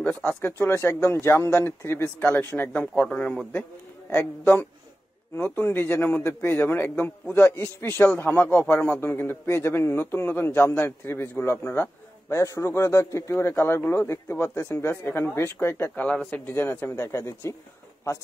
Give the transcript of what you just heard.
আজকে চলে আসে একদম জামদানি three piece collection, একদম কটনের মধ্যে, একদম নতুন ডিজাইনের মধ্যে পেয়ে যাবেন। একদম পূজা স্পেশাল ধামাকা অফারের মাধ্যমে কিন্তু পেয়ে যাবেন নতুন নতুন জামদানি থ্রি পিসগুলো আপনারা। ভাইয়া শুরু করে দাও একটু একটু করে কালারগুলো দেখতে পাচ্ছেন। বেশ এখানে বেশ কয়েকটা কালার আছে, ডিজাইন আছে, আমি দেখা দিচ্ছি। ফার্স্ট।